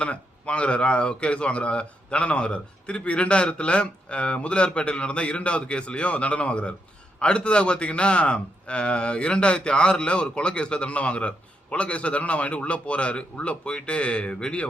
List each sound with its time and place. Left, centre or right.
0.0 s a man's voice: left